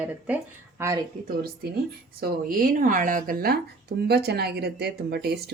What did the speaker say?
ಇರುತ್ತೆ, ಆ ರೀತಿ ತೋರಿಸ್ತೀನಿ. ಸೊ ಏನು ಹಾಳಾಗಲ್ಲ, ತುಂಬ ಚೆನ್ನಾಗಿರುತ್ತೆ, ತುಂಬ ಟೇಸ್ಟ್.